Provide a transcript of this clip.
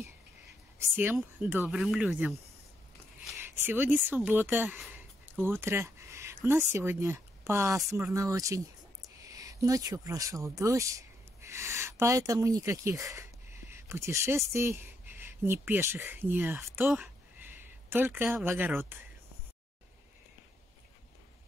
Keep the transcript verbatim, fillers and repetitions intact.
Всем добрым людям. Сегодня суббота, утро. У нас сегодня пасмурно очень. Ночью прошел дождь, поэтому никаких путешествий, ни пеших, ни авто, только в огород.